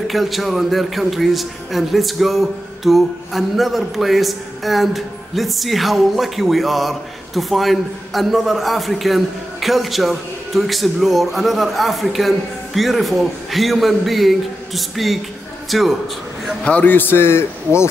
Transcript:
Culture and their countries, and let's go to another place and let's see how lucky we are to find another African culture to explore, another African beautiful human being to speak to. How do you say